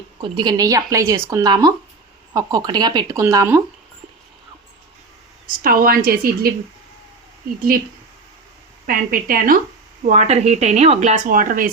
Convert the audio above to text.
కొద్దిగా నెయ్యి అప్లై చేసుకుందాము. ఒక్కొక్కటిగా పెట్టుకుందాము. స్టవ్ ఆన్ చేసి ఇడ్లీ ప్యాన్ పెట్టాను. వాటర్ హీట్ అయినాయి. ఒక గ్లాస్ వాటర్ వేసి.